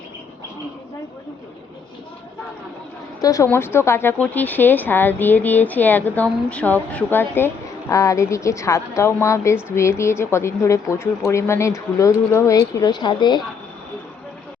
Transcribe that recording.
তো সমস্ত কাচাকুচি শেষ, আর দিয়ে দিয়েছি একদম সব শুকাতে। আর এদিকে ছাদটাও মা বেশ ধুয়ে দিয়েছে, কদিন ধরে প্রচুর পরিমাণে ধুলো ধুলো হয়েছিল ছাদে।